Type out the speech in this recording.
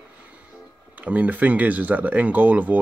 I mean, the thing is that the end goal of all